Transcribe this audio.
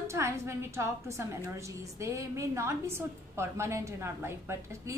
Sometimes when we talk to some energies, they may not be so permanent in our life, but at least